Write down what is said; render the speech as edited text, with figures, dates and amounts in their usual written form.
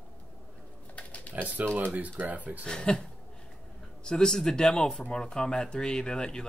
I still love these graphics, though. So this is the demo for Mortal Kombat 3. They let you